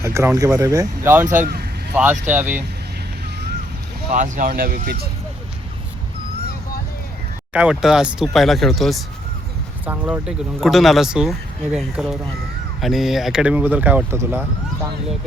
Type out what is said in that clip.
Ground के बारे में? Ground sir fast है अभी, फास्ट ग्राउंड है अभी पिच. काय वाटतं, आज तू पहिला खेळतोस? चांगलं वाटतं खेळून. कुठून आलास तू? मी भेंडखळवरून आलो. आणि अकॅडमीबद्दल काय वाटतं तुला? चांगले.